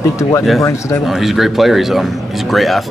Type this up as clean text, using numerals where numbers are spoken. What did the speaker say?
Speak to what he brings to the table. No, he's a great player. He's a great athlete.